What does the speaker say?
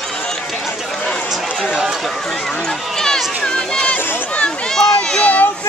Find your open.